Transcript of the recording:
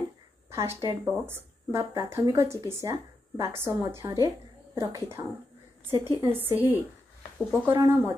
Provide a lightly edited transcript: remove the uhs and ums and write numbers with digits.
First aid box ବା ପ୍ରାଥମିକ ଚିକିତ୍ସା ବାକ୍ସ ମଧ୍ୟରେ ରଖିଥାଉ। ସେହି ଉପକରଣ।